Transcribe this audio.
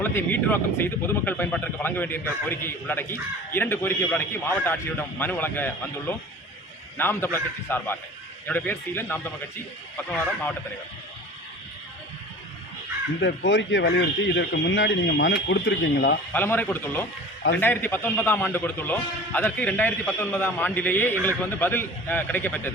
குளத்தை மீட்டுருவாக்கம் செய்து பொதுமக்கள் பயன்பாட்டிற்கு வழங்க வேண்டும் என்கிற கோரிக்கையை உள்ளடக்கி, இரண்டு கோரிக்கை உள்ளடக்கி மாவட்ட ஆட்சியரிடம் மனு வழங்க வந்துள்ளோம். நாம் தமிழர் கட்சி சார்பாக. என்னுடைய பேர் சீலன், நாம் தமிழர் கட்சி பத்மநாபபுரம் மாவட்ட தலைவர். இந்த கோரிக்கையை வலியுறுத்தி இதற்கு முன்னாடி நீங்கள் மனு கொடுத்துருக்கீங்களா? பலமுறை கொடுத்துள்ளோம். 2019ஆம் ஆண்டு கொடுத்துள்ளோம். அதற்கு 2019ஆம் ஆண்டிலேயே எங்களுக்கு வந்து பதில் கிடைக்கப்பட்டது.